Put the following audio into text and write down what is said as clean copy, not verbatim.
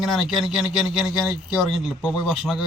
ഇങ്ങനെ അനക്കി അനക്കി അനക്കി അനക്കി അനക്കി അനക്കി ഉറങ്ങിയിട്ടില്ല. ഇപ്പോൾ പോയി ഭക്ഷണമൊക്കെ.